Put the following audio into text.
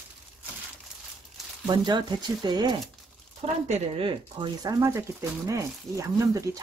먼저 데칠 때에 토란대를 거의 삶아졌기 때문에 이 양념들이